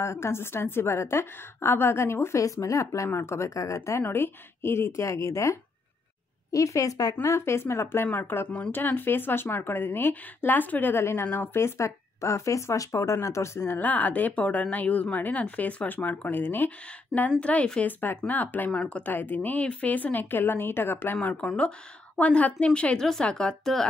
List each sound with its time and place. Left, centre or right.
0.0 s a woman's voice: left
4.0 s a woman's voice: left
7.2 s a woman's voice: left
8.1 s speech: left
8.5 s speech: centre
8.7 s a woman's voice: left
18.7 s speech: centre